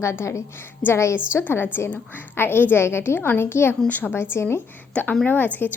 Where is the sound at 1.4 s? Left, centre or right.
Left.